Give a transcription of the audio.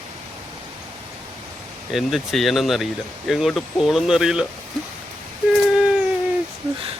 എന്ത് ചെയ്യണമെന്നറിയില്ല, എങ്ങോട്ട് പോകണമെന്നറിയില്ല.